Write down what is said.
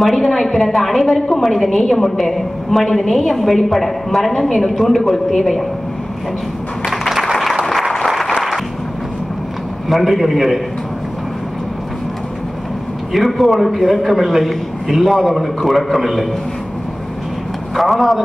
மனிதனாய் பிறந்த அனைவருக்கும் மனித நேயம் உண்டு. மனித நேயம் வெளிப்பட மரணம் எனும் தூண்டுகோல் தேவையா? நன்றி. நன்றி கவிஞரே. இருப்பவனுக்கு இரக்கமில்லை, இல்லாதவனுக்கு உறக்கமில்லை. காணாத.